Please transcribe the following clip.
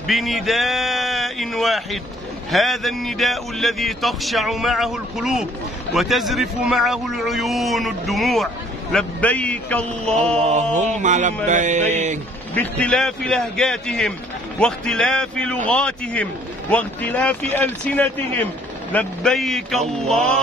بنداء واحد، هذا النداء الذي تخشع معه القلوب وتزرف معه العيون الدموع، لبيك اللهم لبيك، باختلاف لهجاتهم واختلاف لغاتهم واختلاف ألسنتهم، لبيك.